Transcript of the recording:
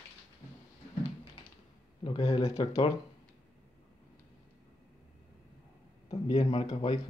Lo que es el extractor, también marca Wiha.